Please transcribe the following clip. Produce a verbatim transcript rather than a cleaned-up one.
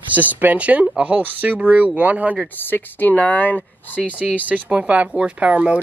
Suspension, a whole Subaru one hundred sixty-nine C C six point five horsepower motor.